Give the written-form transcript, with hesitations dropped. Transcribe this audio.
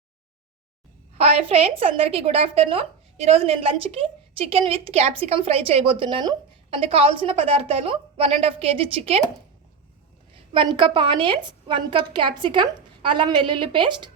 Hi friends, అందరికీ good afternoon. ఈరోజు నేను లంచ్కి chicken with capsicum fry చేయబోతున్నాను. అందుకు కావాల్సిన పదార్థాలు 1.5 kg chicken, 1 cup onions, 1 cup capsicum, అల్లం వెల్లుల్లి పేస్ట్.